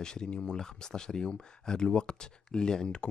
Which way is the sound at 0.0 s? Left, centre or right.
Centre.